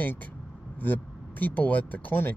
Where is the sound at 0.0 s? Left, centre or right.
Left.